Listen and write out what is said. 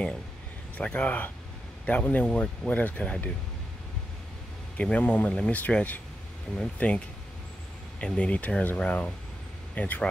It's like, that one didn't work. What else could I do? Give me a moment. Let me stretch. Let me think. And then he turns around and tries.